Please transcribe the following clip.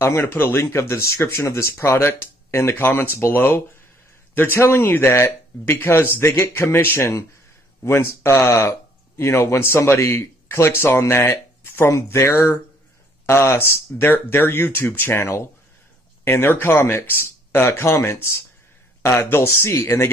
I'm going to put a link of the description of this product in the comments below. They're telling you that because they get commission when somebody clicks on that from their YouTube channel and their comments, they'll see and they